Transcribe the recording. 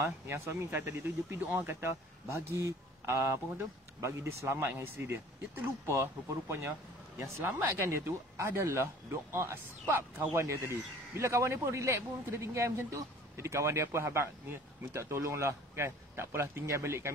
Yang suami kata tadi tu, dia pergi doa kata bagi apa tu? Bagi dia selamat dengan isteri dia. Dia terlupa rupa-rupanya yang selamatkan dia tu adalah doa asbab kawan dia tadi. Bila kawan dia pun relax pun kena tinggal macam tu. Jadi kawan dia pun habaq ni minta tolonglah kan. Tak apalah, tinggal balik kami.